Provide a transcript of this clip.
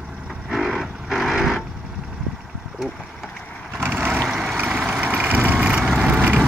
Ooh.